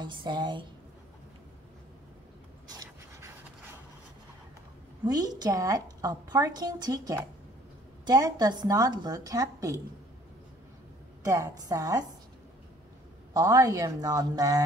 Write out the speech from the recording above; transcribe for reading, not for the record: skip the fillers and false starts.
Say. We get a parking ticket. Dad does not look happy. Dad says, "I am not mad.